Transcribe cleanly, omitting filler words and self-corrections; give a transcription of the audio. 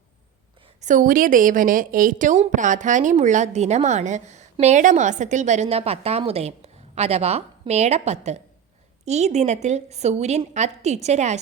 സൂര്യദേവന് ഏറ്റവും പ്രാധാന്യമുള്ള ദിനമാണ് മേടമാസത്തിൽ വരുന്ന പത്താമുദയം അഥവാ മേടപ്പത്ത്. ഈ ദിനത്തിൽ സൂര്യൻ അത്യുച്ചരാശി.